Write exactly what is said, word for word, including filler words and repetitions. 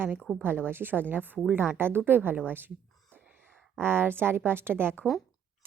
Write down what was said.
আমি খুব ভালোবাসি সজনা ফুল, ডাঁটা দুটোই ভালোবাসি। আর চারিপাশটা দেখো।